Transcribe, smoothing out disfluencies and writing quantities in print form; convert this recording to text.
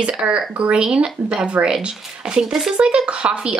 These are grain beverage. I think this is like a coffee.